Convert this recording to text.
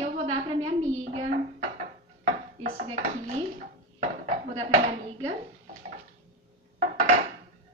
Eu vou dar pra minha amiga esse daqui. Vou dar pra minha amiga.